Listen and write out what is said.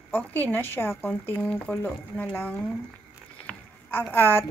Okay na siya. Konting kulo na lang. At